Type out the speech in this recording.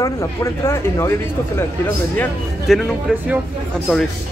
En la pura entrada y no había visto que aquí las vendían. Tienen un precio, I'm sorry.